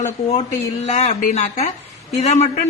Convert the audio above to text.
உங்களுக்கு ஓட்டு இல்லை அப்படின்னாக்க இதை மட்டும்.